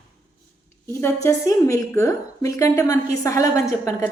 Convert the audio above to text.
ఇది వచ్చేసి milk. Milk అంటే మనకి సహలబ్ అని చెప్పాను కదా.